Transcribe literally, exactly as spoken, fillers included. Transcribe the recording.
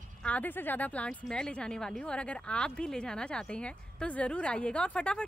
आधे से ज़्यादा प्लांट्स मैं ले जाने वाली हूँ और अगर आप भी ले जाना चाहते हैं तो ज़रूर आइएगा और फटाफट।